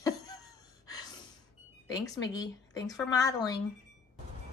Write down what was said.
Thanks, Miggy. Thanks for modeling.